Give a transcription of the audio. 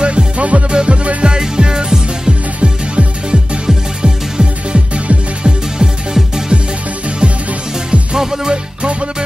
Come for the way, like this. Come for the way, come for the way.